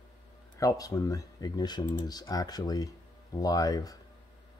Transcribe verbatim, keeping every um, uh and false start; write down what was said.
Helps when the ignition is actually live.